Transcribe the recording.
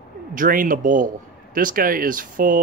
Drain the bowl. This guy is full.